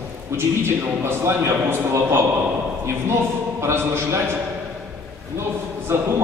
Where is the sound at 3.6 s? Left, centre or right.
Right.